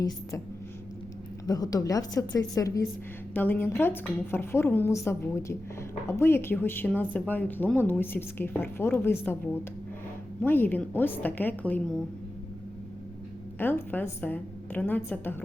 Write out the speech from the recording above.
Місце. Виготовлявся цей сервіз на Ленінградському фарфоровому заводі, або, як його ще називають, Ломоносівський фарфоровий завод. Має він ось таке клеймо. ЛФЗ, 13.